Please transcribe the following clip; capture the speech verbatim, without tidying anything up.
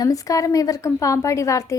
നമസ്കാരം ഏവർക്കും പാമ്പാടി വാർത്ത.